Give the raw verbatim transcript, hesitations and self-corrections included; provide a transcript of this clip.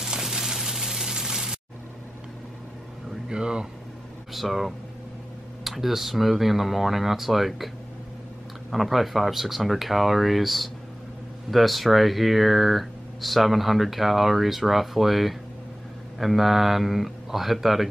There we go. So I did a smoothie in the morning. That's like, I don't know, probably five, six hundred calories. This right here, seven hundred calories roughly. And then I'll hit that again.